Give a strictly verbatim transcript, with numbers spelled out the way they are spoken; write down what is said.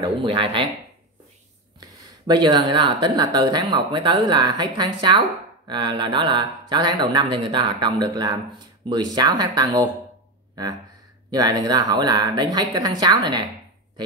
Đủ mười hai tháng. Bây giờ người ta tính là từ tháng một mới tới là hết tháng sáu, à, là đó là sáu tháng đầu năm thì người ta họ trồng được là mười sáu héc ta ngô. À, như vậy là người ta hỏi là đến hết cái tháng sáu này nè.